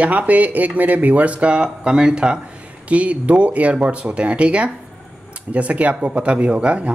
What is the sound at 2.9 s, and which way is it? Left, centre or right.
Speech, right.